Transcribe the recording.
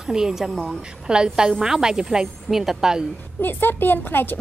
គ្នាអញ្ចឹងហ្មងផ្លូវទៅមកបែរជាផ្លូវមានតែទៅ។ និស្សិតរៀនផ្នែក